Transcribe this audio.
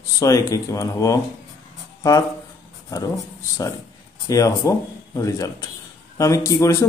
6 একে কিমান হ'ব? 7 আৰু 4। এয়া হ'ব ৰিজাল্ট। আমি কি কৰিছোঁ?